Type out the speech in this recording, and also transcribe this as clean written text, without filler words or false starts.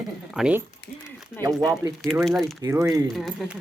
आणि यव्वा आपली हिरोईन झाली, हिरोईन.